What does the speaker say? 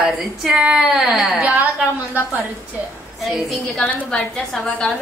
பரீட்சை. வியாழக்கிழமை தான் பரீட்சை. திங்கக்கிழமை படிச்சா செவ்வாய்க்கிழமை.